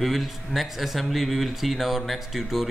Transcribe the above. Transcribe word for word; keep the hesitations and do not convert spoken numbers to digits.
We will next assembly we will see in our next tutorial.